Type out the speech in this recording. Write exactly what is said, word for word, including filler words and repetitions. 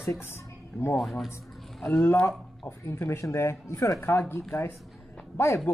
Six and more. You know, it's a lot of information there. If you're a car geek, guys, buy a book.